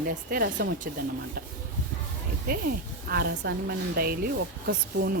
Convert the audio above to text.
పిండేస్తే రసం వచ్చింది అన్నమాట. అయితే ఆ రసాన్ని మనం డైలీ ఒక్క స్పూను.